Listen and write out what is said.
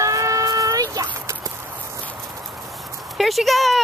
Yeah. Here she goes.